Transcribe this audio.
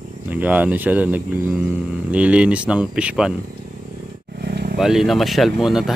Nag-ano siya doon, naglilinis ng fish pan. Bali, namasyal muna tayo.